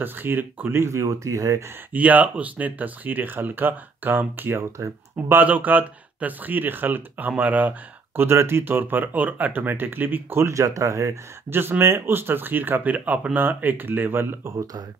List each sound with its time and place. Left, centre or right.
0.0 s speech: right
0.7 s speech: right
1.9 s speech: right
4.6 s speech: right
5.3 s speech: right
8.2 s speech: right
10.4 s speech: right
11.8 s speech: right